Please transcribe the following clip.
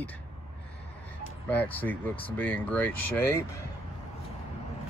Back seat looks to be in great shape.